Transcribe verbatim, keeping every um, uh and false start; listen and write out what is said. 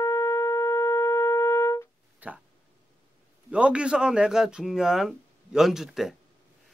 자, 여기서 내가 중요한 연주 때.